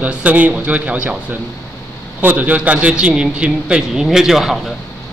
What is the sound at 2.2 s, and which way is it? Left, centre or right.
A man's voice, right.